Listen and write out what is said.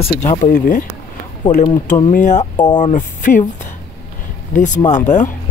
Message hapa hivi ulimtumia on 5th this month, eh?